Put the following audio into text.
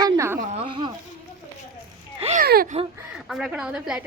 না, আমরা এখন আমাদের ফ্ল্যাটে।